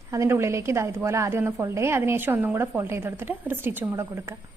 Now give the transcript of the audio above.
അതിന്റെ ഉള്ളിലേക്ക് ഇതാ ഇതുപോലെ ആദ്യം ഒന്ന് ഫോൾഡ് ചെയ്യുക. അതിനുശേഷം ഒന്നും കൂടെ ഫോൾഡ് ചെയ്ത് കൊടുത്തിട്ട് ഒരു സ്റ്റിച്ചും കൂടെ കൊടുക്കുക.